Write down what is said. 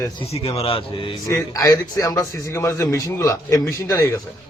CC camera আছে। আগে দেখছি আমরা সিসি ক্যামেরার যে মেশিনগুলা, এই মেশিনটা নিয়ে গেছে।